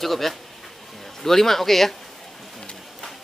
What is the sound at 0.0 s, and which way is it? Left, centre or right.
Speech, centre.